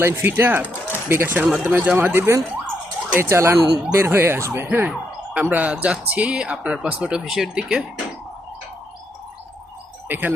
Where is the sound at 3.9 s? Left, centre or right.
Right.